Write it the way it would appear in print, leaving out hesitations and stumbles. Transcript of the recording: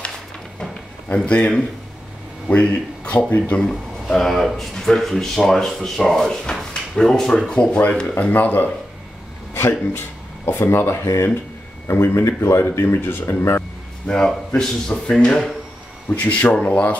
And then we copied them virtually size for size. We also incorporated another patent off another hand, and we manipulated the images and married. Now, this is the finger, which you saw in the last.